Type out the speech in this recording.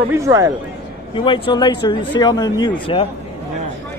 From Israel. You wait till later, you see on the news, yeah? Yeah.